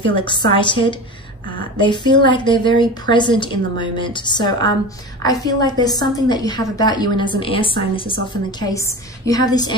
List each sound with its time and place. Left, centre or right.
0.0 s a woman's voice: centre